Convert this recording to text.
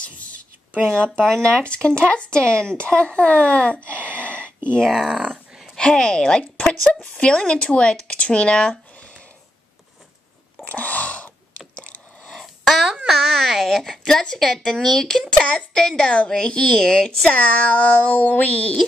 Bring up our next contestant. Haha. Yeah. Hey, like, put some feeling into it, Katrina. Oh my, let's get the new contestant over here, shall we?